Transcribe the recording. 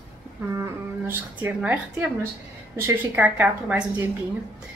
Nos reteve, não é reteve, mas nos fez ficar cá por mais um tempinho.